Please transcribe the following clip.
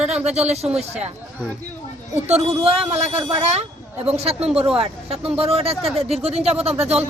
আমরা জলের সমস্যা, উত্তর হুরুয়া, মালাকারপাড়া এবং 7 নম্বর ওয়ার্ড। 7 নম্বর ওয়ার্ড আজকে দীর্ঘদিন যাবত আমরা জল।